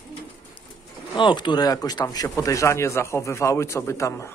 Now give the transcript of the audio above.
No, które jakoś tam się podejrzanie zachowywały, co by tam